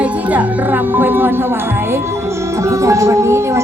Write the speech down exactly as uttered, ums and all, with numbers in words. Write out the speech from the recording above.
ที่จะรำอวยพรถวาย กับผู้ใหญ่ในวันนี้ในวัน